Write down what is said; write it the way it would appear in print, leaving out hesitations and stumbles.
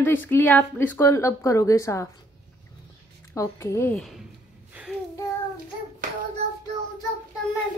तो इसके लिए आप इसको अब करोगे साफ। ओके।